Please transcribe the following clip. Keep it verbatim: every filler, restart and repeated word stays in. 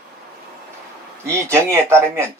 이 정의에 따르면.